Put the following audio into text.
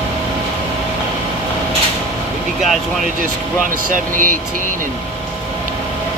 If you guys want to just run a 7018 and